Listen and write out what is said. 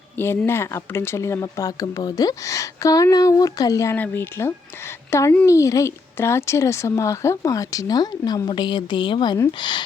என்ன அப்படின்னு சொல்லி நம்ம பார்க்கும்போது, கானாவூர் கல்யாண வீட்டில் தண்ணீரை திராட்சை ரசமாக மாற்றின நம்முடைய தேவன்.